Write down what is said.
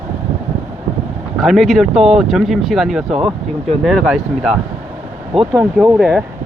갈매기들도 점심시간이어서 지금 저 내려가 있습니다. 보통 겨울에